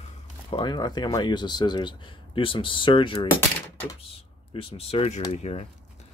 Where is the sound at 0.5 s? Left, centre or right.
Centre.